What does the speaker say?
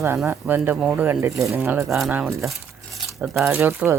അതാണ് അവന്റെ മൂട് കണ്ടില്ലേ, നിങ്ങൾ കാണാമല്ലോ. അത് താഴോട്ടും.